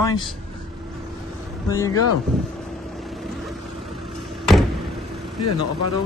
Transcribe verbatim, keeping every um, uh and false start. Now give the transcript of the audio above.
Nice. There you go. Yeah, not a bad old.